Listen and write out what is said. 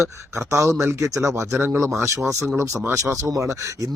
കർത്താവ് നൽകിയ ചില വചനങ്ങളും ആശ്വാസങ്ങളും സമാശ്വാസവുമാണ് ഇന്ന്.